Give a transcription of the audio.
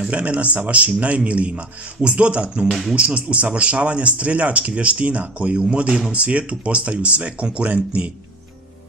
Vremena sa vašim najmilijima, uz dodatnu mogućnost usavršavanja streljačkih vještina koji u modernom svijetu postaju sve konkurentniji.